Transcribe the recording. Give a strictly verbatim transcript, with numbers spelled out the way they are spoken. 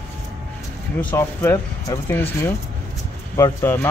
New software, everything is new, but uh, now.